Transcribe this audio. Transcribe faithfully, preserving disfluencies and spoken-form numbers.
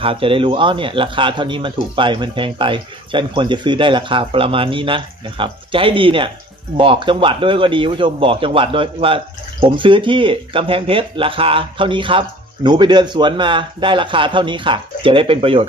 ครับจะได้รู้อ๋อเนี่ยราคาเท่านี้มันถูกไปมันแพงไปฉันควรจะซื้อได้ราคาประมาณนี้นะนะครับจะให้ดีเนี่ยบอกจังหวัดด้วยก็ดีผู้ชมบอกจังหวัดด้วยว่าผมซื้อที่กำแพงเพชรราคาเท่านี้ครับหนูไปเดินสวนมาได้ราคาเท่านี้ค่ะจะได้เป็นประโยชน์